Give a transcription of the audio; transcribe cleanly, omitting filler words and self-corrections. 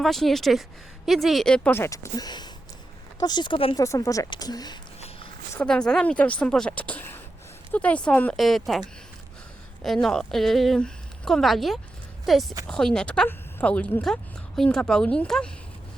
Właśnie jeszcze ich więcej porzeczki. To wszystko tam to są porzeczki. Wszystko tam za nami to już są porzeczki. Tutaj są te konwalie. To jest choineczka, Paulinka. Choinka Paulinka.